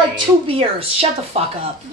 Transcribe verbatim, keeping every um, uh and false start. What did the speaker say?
Like two beers. Shut the fuck up.